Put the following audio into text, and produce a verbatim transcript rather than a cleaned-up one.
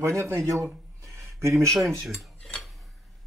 Понятное дело, перемешаем все это.